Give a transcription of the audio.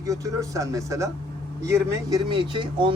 Götürürsen mesela 20, 22, 10.